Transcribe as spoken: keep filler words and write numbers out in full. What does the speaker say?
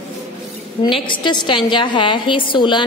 Next stanza है, His sullen.